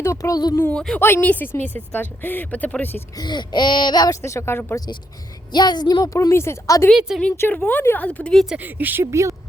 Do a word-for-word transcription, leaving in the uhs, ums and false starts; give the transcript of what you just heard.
Відео про луну. Ой, місяць, місяць теж. Бо це по-російськи. Е, вибачте, що кажу по-російськи. Я знімав про місяць. А дивіться, він червоний, але подивіться, і ще білий.